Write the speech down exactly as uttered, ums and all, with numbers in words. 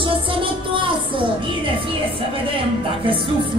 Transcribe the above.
Sănătoasă! Bine fie să vedem dacă suflu.